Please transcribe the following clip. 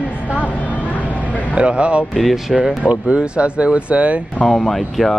It'll help. Pediasure or Boost, as they would say. Oh my God.